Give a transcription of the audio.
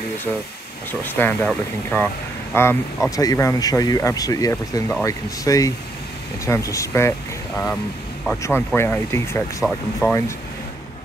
It's a sort of standout looking car. I'll take you around and show you absolutely everything that I can see in terms of spec. I'll try and point out any defects that I can find.